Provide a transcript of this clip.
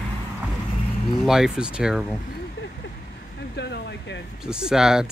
Life is terrible. I've done all I can. It's a sad,